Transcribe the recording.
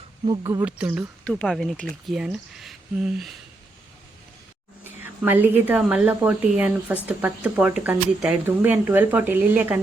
ಮುಗ್ಗು ಬುಡ್ತುಂಡು ತೂಪಾವೆ ನಿಕ್ಲಿಗ್ ಯಾನ್. ಮಲ್ಲಿಗೆದ ಮಲ್ಲ ಪಾಟ್ ಯಾನ್ first 10 pot ಕಂದಿತ್ತೆ. ದುಂಬೆ ಯಾನ್ 12 ಪಾಟ್ ಎಲ್ಲೆಲ್ಯ.